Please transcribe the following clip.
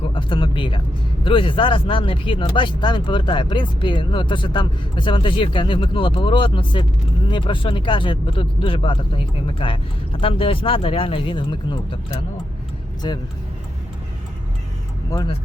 Автомобіля. Друзі, зараз нам необхідно, бачите, там він повертає. В принципі, ну, то, що там оця вантажівка не вмикнула поворот, ну це ні про що не каже, бо тут дуже багато хто їх не вмикає. А там, де ось треба, реально він вмикнув. Тобто, ну, це можна.